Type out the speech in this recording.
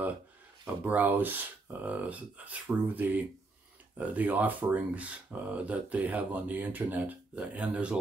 a browse through the offerings that they have on the internet, and there's a